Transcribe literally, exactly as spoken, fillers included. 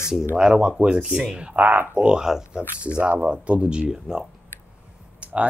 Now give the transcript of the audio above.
Assim, não era uma coisa que, Sim. ah, porra, precisava todo dia, não.